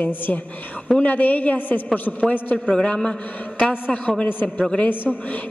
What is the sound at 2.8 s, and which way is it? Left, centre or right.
Speech, left.